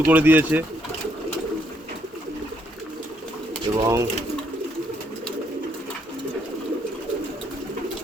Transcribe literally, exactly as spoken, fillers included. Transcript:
করে দিয়েছে এবং।